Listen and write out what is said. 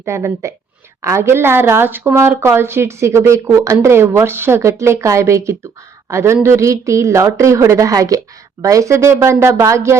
ಅಂತೆ. ಆಗೆಲ್ಲ Rajkumar call sheet ಸಿಗಬೇಕು ಅಂದ್ರೆ ವರ್ಷಗಟ್ಟಲೆ ಕಾಯಬೇಕಿತ್ತು. ಅದೊಂದು ರೀತಿ ಲಾಟ್ರಿ ಹೊಡೆದ ಹಾಗೆ. ಬಯಸದೆ ಬಂದ ಭಾಗ್ಯ.